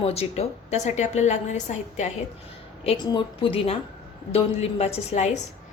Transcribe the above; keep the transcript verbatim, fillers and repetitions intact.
Mojito. त्यासाठी आपल्याला लागणारे साहित्य आहेत एक मूठ पुदिना, दोन लिंबाचे स्लाईस.